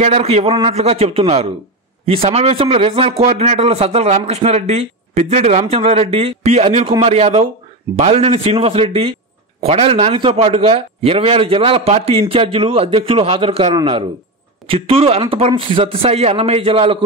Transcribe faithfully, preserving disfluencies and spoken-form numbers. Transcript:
కేడర్కు ఇవ్వనున్నట్లుగా చెబుతున్నారు. ఈ సమావేశంలో రీజనల్ కోఆర్డినేటర్లు సజ్జల రామకృష్ణారెడ్డి, పెద్దిరెడ్డి రామచంద్రారెడ్డి, పి అనిల్ కుమార్ యాదవ్, బాలినేని శ్రీనివాసరెడ్డి, కొడాలి నానితో పాటుగా ఇరవై ఆరు జిల్లాల పార్టీ ఇన్ఛార్జీలు, అధ్యక్షులు హాజరు కానున్నారు. చిత్తూరు, అనంతపురం, శ్రీ సత్యసాయి, అన్నమయ్య జిల్లాలకు.